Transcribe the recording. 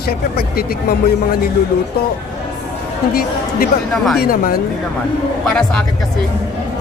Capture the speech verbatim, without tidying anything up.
Siyempre, pag titikman mo yung mga niluluto, hindi, di ba, Hindi naman. Hindi naman. Hindi naman. Para sa akin kasi,